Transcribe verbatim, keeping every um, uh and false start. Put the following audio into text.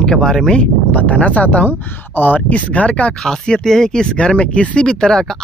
के बारे में बताना चाहता हूं। और इस घर का खासियत यह है कि इस घर में किसी भी तरह का।